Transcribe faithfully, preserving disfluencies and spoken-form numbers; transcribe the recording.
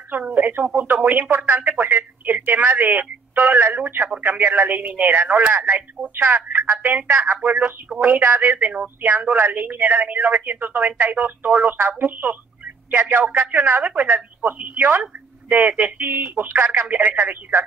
Es un, es un punto muy importante, pues es el tema de toda la lucha por cambiar la ley minera, ¿no? La, la escucha atenta a pueblos y comunidades denunciando la ley minera de mil novecientos noventa y dos, todos los abusos que había ocasionado y pues la disposición de, de sí buscar cambiar esa legislación.